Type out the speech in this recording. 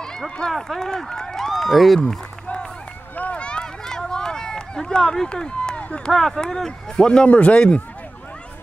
Good pass, Aiden. Aiden. Good job, Ethan. Good pass, Aiden. What number's Aiden?